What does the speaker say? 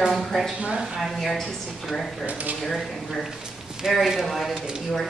Joan Kretchmer. I'm the Artistic Director of the Lyric, and we're very delighted that you are